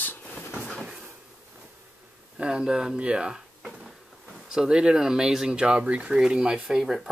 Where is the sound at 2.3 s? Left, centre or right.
Centre.